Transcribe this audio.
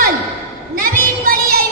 நபியின் வழியை.